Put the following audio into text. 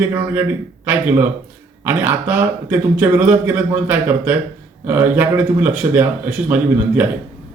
काय केलं आणि आता ते तुमच्या विरोधात गेलेत म्हणून काय करतायत, याकडे तुम्ही लक्ष द्या, अशीच माझी विनंती आहे.